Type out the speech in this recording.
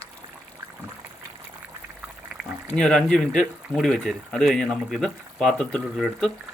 ഇനി ഒരു 5 മിനിറ്റ് മൂടി വെച്ചേര്. അത് കഴിഞ്ഞ് നമുക്കിത് പാത്രത്തിലോട്ടെടുത്ത്.